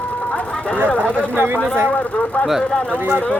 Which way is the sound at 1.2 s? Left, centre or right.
Right.